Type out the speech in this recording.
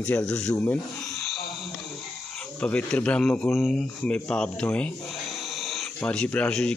See, I'll just zoom in. पवित्र ब्रह्मकुंड में पाप धोएं। महर्षि पराशर जी।